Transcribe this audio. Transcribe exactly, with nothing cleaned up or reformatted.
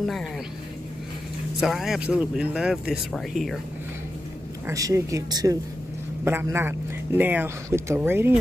Nine. So I absolutely love this right here. I should get two, but I'm not. Now with the Radiant.